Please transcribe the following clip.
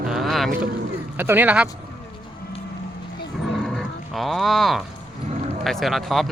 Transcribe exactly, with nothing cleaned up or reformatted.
อ่ามีตัวแล้วตัวนี้แหละครับ อ๋อ ไทรเซราทอปส์